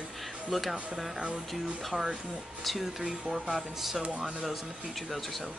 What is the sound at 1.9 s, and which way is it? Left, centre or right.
Speech, right.